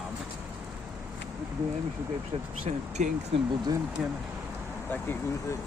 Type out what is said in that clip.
Znajdujemy się tutaj przed pięknym budynkiem takiej.